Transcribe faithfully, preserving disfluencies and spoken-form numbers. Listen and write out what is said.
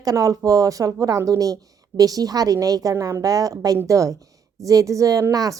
কারণ অল্প স্বল্প রাঁধুনি, বেশি হারি নাই, কারণ আমরা বাইন্ধ হয় যেহেতু যে নাচ।